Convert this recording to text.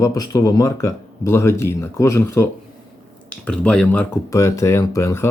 Поштова марка благодійна. Кожен, хто придбає марку ПТН ПНХ,